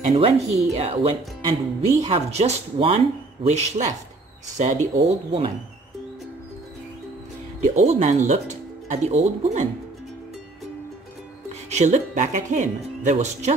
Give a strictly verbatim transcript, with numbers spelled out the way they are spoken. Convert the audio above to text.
And when he uh, when and we have just one wish left, said the old woman. The old man looked at the old woman. She looked back at him. There was just